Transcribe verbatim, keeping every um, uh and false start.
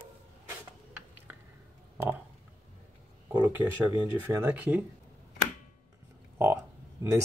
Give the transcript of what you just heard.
Ó, coloquei a chavinha de fenda aqui. Ó, nesse